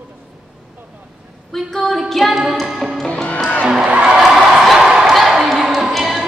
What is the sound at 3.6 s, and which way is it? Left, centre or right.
Music, centre.